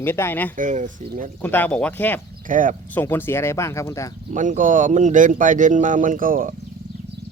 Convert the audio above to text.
เมตรได้นะ เออ4 เมตร คุณตาบอกว่าแคบ แคบ ส่งผลเสียอะไรบ้างครับคุณตา มันก็มันเดินไปเดินมามันก็